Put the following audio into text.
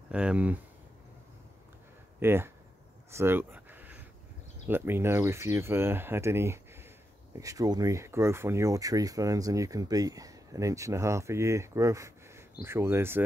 Yeah, so let me know if you've had any extraordinary growth on your tree ferns and you can beat an inch and a half a year growth. I'm sure there's